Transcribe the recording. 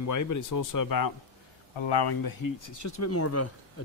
Way, but it's also about allowing the heat. It's just a bit more of a